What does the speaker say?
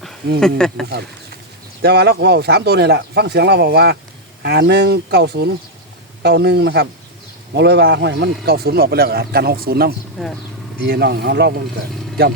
นะครับ แต่ว่าเราก็เว้าสามตัวนี่แหละฟังเสียงเราบอกว่า51 90 91นะครับหมอเลยว่าห้อยมัน90ออกไปแล้วอาจกัน60นำ ค่ะ พี่น้องเอารอบเบิ่งก็ย้ำ